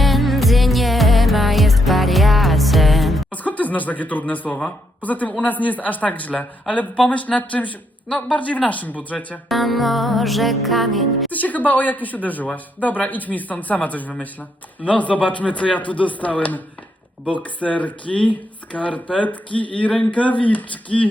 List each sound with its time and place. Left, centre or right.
0.0 s music: centre
3.3 s speech: left
8.0 s speech: left
9.5 s music: centre
11.3 s speech: left